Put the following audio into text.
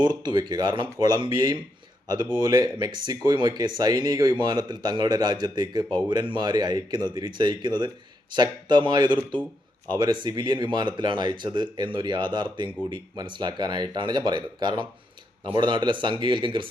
ഓർത്തു വെക്കുക. കാരണം കൊളംബിയയും അതുപോലെ മെക്സിക്കോയുമൊക്കെ സൈനിക വിമാനത്തിൽ തങ്ങളുടെ രാജ്യത്തേക്ക് പൗരന്മാരെ അയക്കുന്നത്, തിരിച്ചയക്കുന്നത് ശക്തമായി എതിർത്തു. അവരെ സിവിലിയൻ വിമാനത്തിലാണ് അയച്ചത് എന്നൊരു യാഥാർത്ഥ്യം കൂടി മനസ്സിലാക്കാനായിട്ടാണ് ഞാൻ പറയുന്നത്. കാരണം നമ്മുടെ നാട്ടിലെ സംഘികൾക്കും